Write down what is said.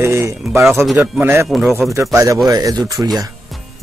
এই 1200 ভিতৰত, মানে 1500 ভিতৰত পাই যাব এযোৰ থুৰীয়া।